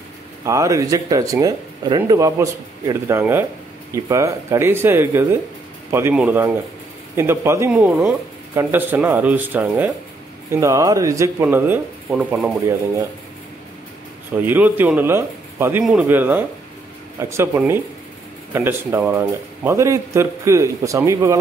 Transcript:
6 reject ஆச்சுங்க, 2 வாபஸ் எடுத்துட்டாங்க. இப்போ கடைசியாக இருக்கிறது 13 தாங்க. இந்த 13 கண்டஸ்டண்டாக அறிவிச்சிட்டாங்க. இந்த 6 ரிஜெக்ட் பண்ணது ஒன்றும் பண்ண முடியாதுங்க. ஸோ 21ல் 13 பேர் தான் அக்செப்ட் பண்ணி கண்டஸ்டண்ட்டாக வராங்க. மதுரை தெற்கு இப்போ சமீப காலம்.